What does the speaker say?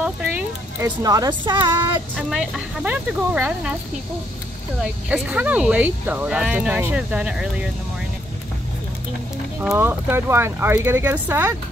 All three? It's not a set. I might have to go around and ask people to like. It's kind of late though. That's the thing. I know, I should have done it earlier in the morning. Oh, third one. Are you going to get a set?